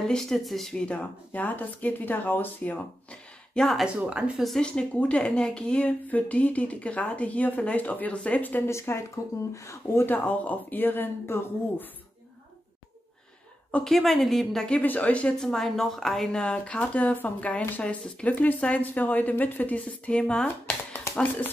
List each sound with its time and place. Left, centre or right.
0.0 s speech: centre
0.8 s speech: left
3.6 s speech: centre
8.6 s speech: left
10.0 s speech: left
13.8 s speech: centre
14.7 s speech: left
15.3 s speech: centre